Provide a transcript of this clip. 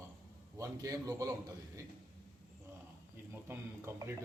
1 km లోపల ఉంటుంది ఇది. ఇది మొత్తం కంప్లీట్.